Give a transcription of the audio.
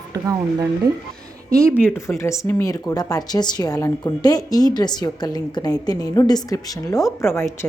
సాఫ్ట్గా ఉందండి. ఈ బ్యూటిఫుల్ డ్రెస్ని మీరు కూడా పర్చేస్ చేయాలనుకుంటే ఈ డ్రెస్ యొక్క లింక్ని అయితే నేను డిస్క్రిప్షన్లో ప్రొవైడ్ చేస్తాను.